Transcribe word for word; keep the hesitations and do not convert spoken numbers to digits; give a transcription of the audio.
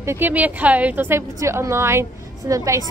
They give me a code, I was able to do it online, so then basically